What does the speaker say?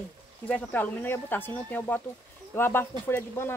Se tivesse papel alumínio, eu ia botar. Se não tem, eu boto, eu abafo com folha de banana.